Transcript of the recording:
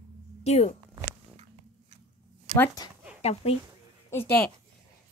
Dude. What the freak is that?